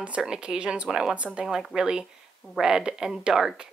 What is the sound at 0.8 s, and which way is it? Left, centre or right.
Speech, centre.